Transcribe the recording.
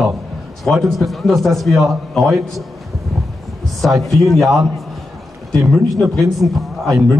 Es freut uns besonders, dass wir erneut seit vielen Jahren dem Münchner Prinzenpaar ein